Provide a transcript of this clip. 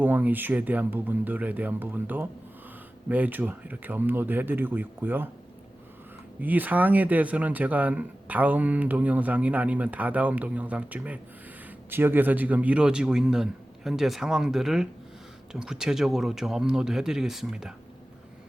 공항 이슈에 대한 부분들에 대한 부분도 매주 이렇게 업로드 해드리고 있고요. 이 사항에 대해서는 제가 다음 동영상이나 아니면 다다음 동영상쯤에 지역에서 지금 이루어지고 있는 현재 상황들을 좀 구체적으로 좀 업로드 해드리겠습니다.